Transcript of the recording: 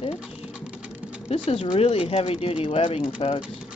Stitch. This is really heavy duty webbing, folks.